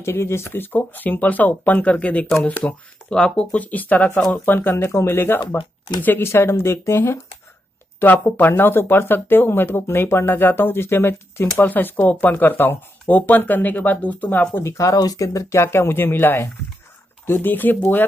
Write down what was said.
चलिए जिसको इसको सिंपल सा ओपन करके देखता हूँ दोस्तों। तो आपको कुछ इस तरह का ओपन करने को मिलेगा। पीछे की साइड हम देखते हैं तो आपको पढ़ना हो तो पढ़ सकते हो, मैं तो नहीं पढ़ना चाहता हूँ इसलिए मैं सिंपल सा इसको ओपन करता हूँ। ओपन करने के बाद दोस्तों मैं आपको दिखा रहा हूँ इसके अंदर क्या क्या मुझे मिला है। तो देखिए बोया।